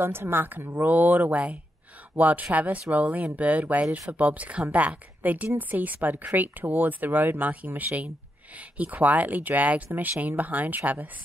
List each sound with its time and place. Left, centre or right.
0.0 s speech: right